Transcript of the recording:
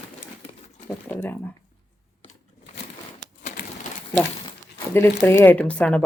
എത്ര ഗ്രാമാണ്? ഇതാ ഇതിൽ ഇത്രയും ഐറ്റംസാണ്.